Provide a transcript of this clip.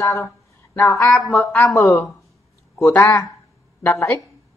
Ra thôi. Nào AM của ta đặt là x.